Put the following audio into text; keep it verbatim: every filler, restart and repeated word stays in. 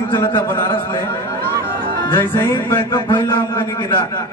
चलता बनारस में, जैसे ही पैकअप भइला हम कहनी कि ना।